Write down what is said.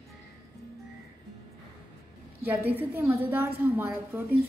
ये आप देख सकते हैं मज़ेदार सा हमारा प्रोटीन।